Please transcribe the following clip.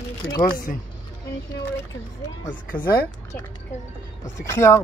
אגוזי. ונקנה אולי כזה. אז כזה? כן, כזה. אז תקחי 4.